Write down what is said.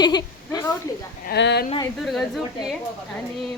नाही, दुर्गा झोपली आणि.